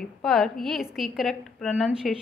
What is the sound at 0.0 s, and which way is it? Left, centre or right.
A woman's voice, centre.